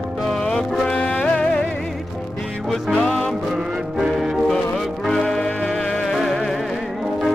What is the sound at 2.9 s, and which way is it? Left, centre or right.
Music, centre.